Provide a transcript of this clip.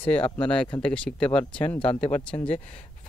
আপনারা এখান থেকে শিখতে পারছেন, জানতে পারছেন যে।